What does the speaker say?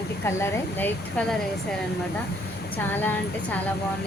కలరే light colour వేసారనమాట. చాలా అంటే చాలా బాగున్నాయి.